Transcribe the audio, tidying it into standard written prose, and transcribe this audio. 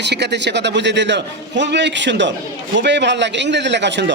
শিক্ষার্থী সে কথা বুঝিয়ে দিল। খুবই সুন্দর, খুবই ভালো লাগে, ইংরেজি লেখা সুন্দর।